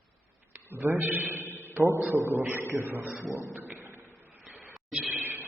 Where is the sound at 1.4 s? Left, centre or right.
Left.